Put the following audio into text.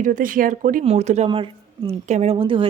ভিডিওতে শেয়ার করি, মুহূর্তটা আমার ক্যামেরাবন্দি হয়ে।